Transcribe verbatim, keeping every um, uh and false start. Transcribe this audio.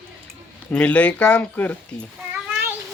मी लय काम करती.